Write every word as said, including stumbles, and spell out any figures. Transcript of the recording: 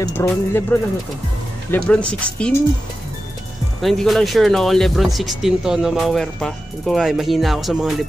Lebron, Lebron ano to? Lebron sixteen? No, hindi ko lang sure no kung Lebron sixteen to no, mga werpa. Hindi ko nga, eh, mahina ako sa mga Lebron.